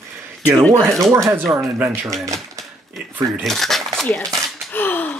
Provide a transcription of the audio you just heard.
Yeah, the warheads are an adventure in for your taste buds. Yes.